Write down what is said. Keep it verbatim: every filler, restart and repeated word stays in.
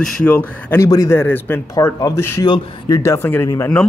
The Shield, anybody that has been part of the Shield, you're definitely gonna be mad. Number